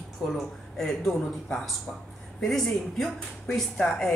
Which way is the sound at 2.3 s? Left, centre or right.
Centre.